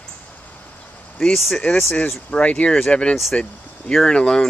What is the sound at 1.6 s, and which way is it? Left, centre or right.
Speech, left.